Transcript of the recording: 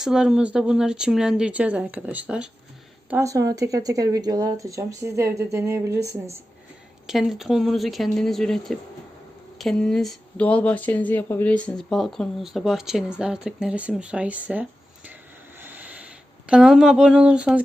Saksılarımızda bunları çimlendireceğiz arkadaşlar. Daha sonra teker teker videolar atacağım. Siz de evde deneyebilirsiniz. Kendi tohumunuzu kendiniz üretip kendiniz doğal bahçenizi yapabilirsiniz. Balkonunuzda, bahçenizde, artık neresi müsaitse. Kanalıma abone olursanız.